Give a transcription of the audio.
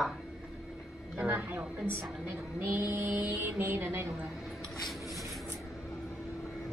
你看那还有更小的那种捏捏的那种的。